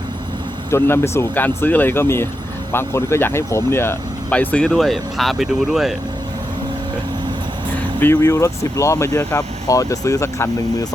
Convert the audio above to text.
จนนำไปสู่การซื้อเลยก็มี บางคนก็อยากให้ผมเนี่ยไปซื้อด้วย พาไปดูด้วย รีวิวรถ10ล้อมาเยอะครับ พอจะซื้อสักคันหนึ่งมือ